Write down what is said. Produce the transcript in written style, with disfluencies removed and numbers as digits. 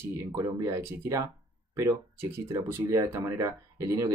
Si en Colombia existirá, pero si existe la posibilidad de esta manera, el dinero que